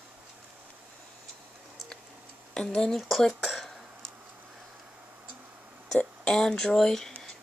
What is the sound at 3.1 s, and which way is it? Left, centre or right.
Speech, centre.